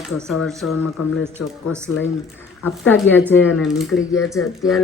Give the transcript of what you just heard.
તો સવાર સવારમાં કમલેશ ચોક્કસ લઈને આપતા ગયા છે અને નીકળી ગયા છે અત્યારે.